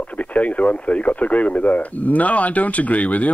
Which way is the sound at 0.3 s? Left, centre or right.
Left.